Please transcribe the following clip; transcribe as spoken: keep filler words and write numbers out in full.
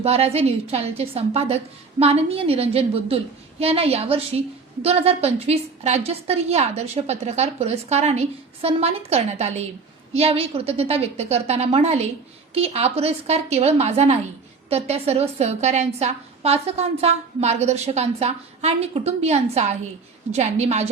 युवाराजे news चॅनलचे संपादक माननीय निरंजन बुद्दुल यांना यावर्षी दोन हजार पंचवीस राज्यस्तरीय आदर्श पत्रकार पुरस्काराने सन्मानित करण्यात आले. यावेळी कृतज्ञता व्यक्त करताना म्हणाले की हा पुरस्कार केवळ माझा नाही, तर त्या सर्व सहकाऱ्यांचा, वाचकांचा, मार्गदर्शकांचा आणि कुटुंबियांचा आहे, ज्यांनी माझ्या.